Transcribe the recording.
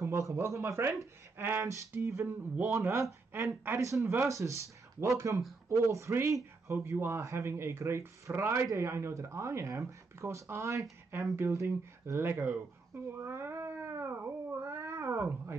Welcome, welcome, my friend. And Stephen Warner and Addison Versus. Welcome, all three. Hope you are having a great Friday. I know that I am, because I am building Lego. I